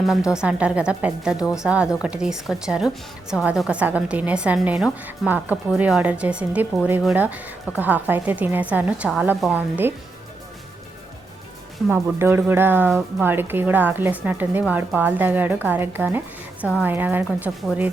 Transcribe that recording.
దోశ అంటారు కదా, పెద్ద దోశ, అదొకటి తీసుకొచ్చారు. సో అదొక సగం తినేసాను నేను. మా అక్క పూరి ఆర్డర్ చేసింది, పూరి కూడా ఒక హాఫ్ అయితే తినేసాను, చాలా బాగుంది. మా బుడ్డోడు కూడా, వాడికి కూడా ఆకలేసినట్టుంది, వాడు పాలు తాగాడు కారెగ్గానే. సో అయినా కానీ కొంచెం పూరి.